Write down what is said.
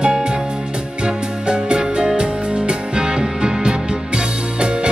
(no speech)